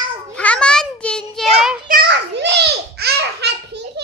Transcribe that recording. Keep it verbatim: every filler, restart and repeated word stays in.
Come on, Ginger. That was me. I had pink.